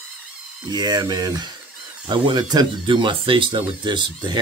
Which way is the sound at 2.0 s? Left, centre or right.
Right.